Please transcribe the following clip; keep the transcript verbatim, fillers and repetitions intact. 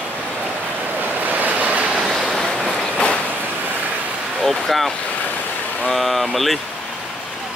អូបកាបអឺម្លិះ។